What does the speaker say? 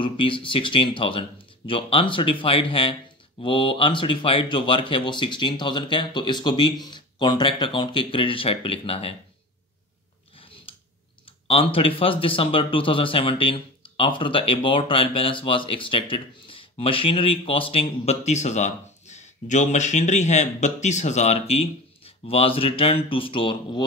Rupees 16,000। जो uncertified है वो अनसर्टिफाइड जो वर्क है वो 16,000 का है, तो इसको भी कॉन्ट्रैक्ट अकाउंट के क्रेडिट साइड पे लिखना है। On 31 December 2017 after the above trial balance was extracted, machinery costing 32,000, जो मशीनरी है 32,000 की, was return to store, वो।